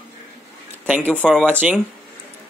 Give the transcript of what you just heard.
Thank you for watching.